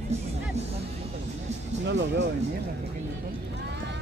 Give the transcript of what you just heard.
No lo veo venir, el pequeño sol.